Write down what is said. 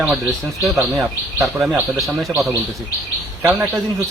আমার dress change করে তারপরে আমি আপনাদের সামনে এসে কথা বলতেছি। কারণ একটা জিনিস হচ্ছে।